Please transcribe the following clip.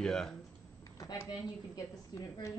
Yeah. And back then you could get the student version.